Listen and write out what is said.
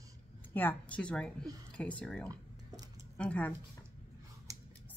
Yeah, she's right. K cereal. Okay.